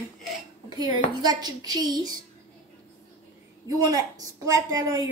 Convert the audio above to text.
Up here, you got your cheese. You want to splat that on your